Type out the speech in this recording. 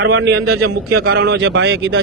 સારવારની અંદર જે મુખ્ય કારણો જે ભાઈએ કીધા.